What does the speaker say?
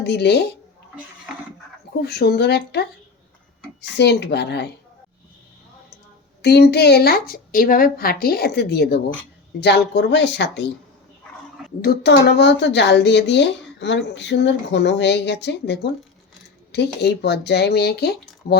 দিলে খুব সুন্দর একটা সেন্ট বার হয়। 3টে এলাচ এইভাবে ফাটিয়ে এতে দিয়ে দেবো, জাল করবো এর সাথেই। দুধটা অনবরত জাল দিয়ে দিয়ে আমার কি সুন্দর ঘন হয়ে গেছে দেখুন। ঠিক এই পর্যায়ে মেয়েকে।